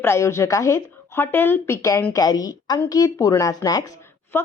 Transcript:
प्रायोजक आहेत hotel pick and carry, Ankit Purna snacks.